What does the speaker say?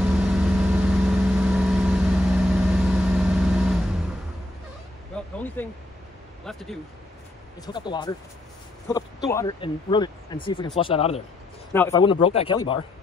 Well, the only thing left to do is hook up the water and run it and see if we can flush that out of there. Now, if I wouldn't have broke that Kelly bar,